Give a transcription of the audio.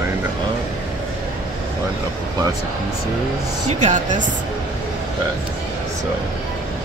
Line up the plastic pieces. You got this. Okay, so.